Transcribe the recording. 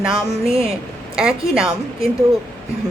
নাম নিয়ে একই নাম, কিন্তু।